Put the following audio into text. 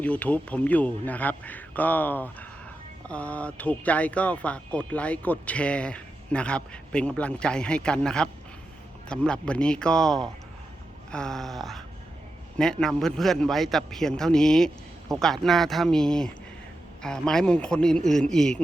YouTube ผมอยู่นะครับ ก็ ถูกใจก็ฝากกดไลค์กดแชร์นะครับ เป็นกำลังใจให้กันนะครับ สำหรับวันนี้ก็ แนะนำเพื่อนๆไว้แต่เพียงเท่านี้ โอกาสหน้าถ้ามี ไม้มงคลอื่นๆอีก